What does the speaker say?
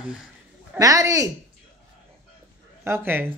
Maddie! Okay.